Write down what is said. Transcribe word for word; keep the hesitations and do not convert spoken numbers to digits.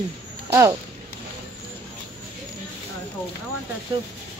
Oh. Uh, home. I want that too.